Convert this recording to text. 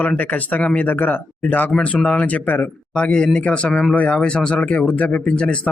అంటే ఖచ్చితంగా మీ దగ్గర డాక్యుమెంట్స్ ఉండాలని చెప్పారు. అలాగే ఎన్నికల సమయంలో 50 సంవత్సరాలకే వృద్ధాప్య పింఛన్ ఇస్తాం.